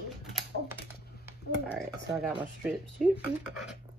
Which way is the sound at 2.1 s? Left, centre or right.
Centre.